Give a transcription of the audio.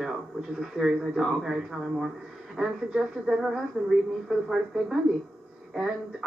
Show, which is a series I did with Mary Tyler Moore, and suggested that her husband read me for the part of Peg Bundy. And